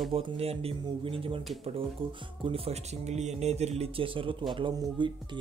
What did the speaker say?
పోతుంది. అండ్ ఈ మూవీ నుంచి మనకి ఇప్పటి వరకు కొన్ని ఫస్ట్ సింగిల్ ఇవన్నీ అయితే రిలీజ్ చేశారు. త్వరలో మూవీ.